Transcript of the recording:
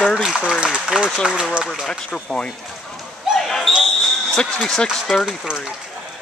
33, force over the rubber extra point. 66-33.